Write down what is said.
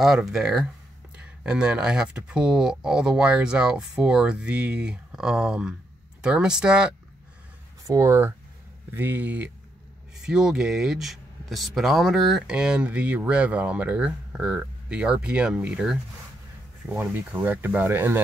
Out of there. And then I have to pull all the wires out for the thermostat, for the fuel gauge, the speedometer, and the revometer, or the RPM meter, if you want to be correct about it. And